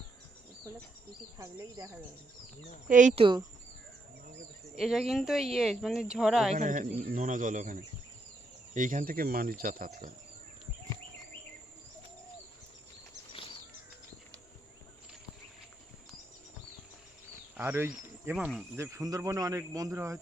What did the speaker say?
ওখানে কিছু থাকলেই দেখা যাবে। এই তো, এটা কিন্তু ইয়ে মানে ঝরা এখান থেকে। নোনা জল ওখানে, এইখান থেকে মানুষ যাতায়াত করে। আর ওই এমাম যে সুন্দরবনে অনেক বন্ধুরা হয়তো।